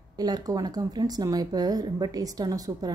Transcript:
எல்லாருக்கும் வணக்கம் ஃப்ரெண்ட்ஸ். நம்ம இப்போ ரொம்ப டேஸ்ட்டான சூப்பரான